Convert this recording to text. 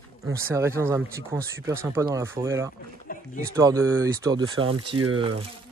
On s'est arrêté dans un petit coin super sympa dans la forêt là. Histoire de faire un petit.